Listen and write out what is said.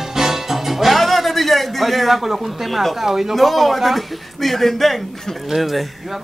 Ah, no, este DJ, DJ. Oye, iba a colocar un tema acá hoy no. No, este DJ Denden. Yo iba a